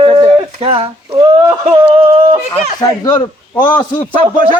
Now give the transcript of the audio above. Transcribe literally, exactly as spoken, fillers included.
কে? ও আশ্চর্য, ও চুপচাপ বসে।